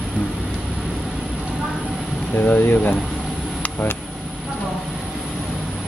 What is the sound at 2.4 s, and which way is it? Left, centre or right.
Speech, left.